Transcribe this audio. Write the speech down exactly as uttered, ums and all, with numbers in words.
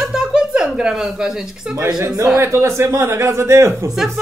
Tá há quantos anos gravando com a gente? Que você tá enchendo o Mas não é saco? toda semana, graças a Deus. Você.